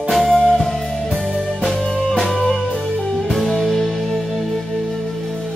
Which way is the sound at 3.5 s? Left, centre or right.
Centre.